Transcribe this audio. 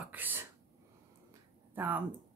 Tää on